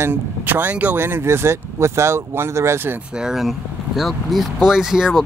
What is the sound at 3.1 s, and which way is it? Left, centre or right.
Speech, centre.